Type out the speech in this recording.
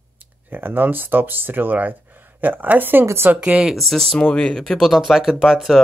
Yeah, a non-stop thrill ride. Yeah, I think it's okay, this movie. People don't like it, but